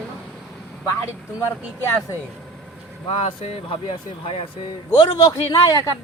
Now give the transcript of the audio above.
বাড়ি তোমার কি কি আছে? মা আছে, ভাবি আছে, ভাই আছে। গরু বকরি না এক।